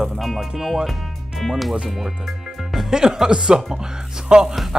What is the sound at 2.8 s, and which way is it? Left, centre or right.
Speech, centre.